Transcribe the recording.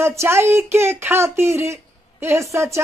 सच्चाई के खातिर, ए सच्चाई।